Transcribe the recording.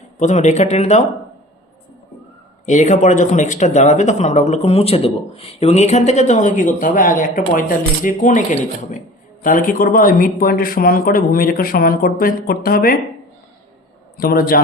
প্রথমে রেখা টেনে দাও। এই রেখা পরে যখন এক্সট্রা দাঁড়াবে তখন আমরা ওগুলোকে মুছে দেবো। এবং এখান থেকে তোমাকে কী করতে হবে, আগে একটা 45 ডিগ্রি কোণ এঁকে নিতে হবে। তাহলে কী করবো, ওই মিড পয়েন্টের সমান করে ভূমিরেখার সমান করতে হবে। তোমরা জানো।